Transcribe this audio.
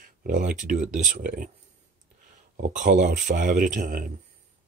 But I like to do it this way. I'll call out 5 at a time.